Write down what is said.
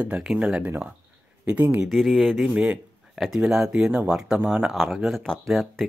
දකින්න ලැබෙනවා. ඉතින් ඉදිරියේදී මේ ඇති වෙලා තියෙන වර්තමාන අරගල තත්ත්වයත්